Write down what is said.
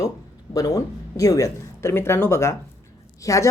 बनवून घेऊयात. तर मित्रांनो बघा, ह्या ज्या